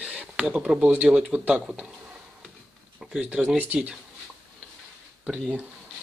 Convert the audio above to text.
Я попробовал сделать вот так вот. То есть разместить при